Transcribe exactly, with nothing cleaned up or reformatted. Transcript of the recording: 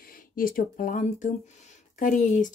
Este o plantă care este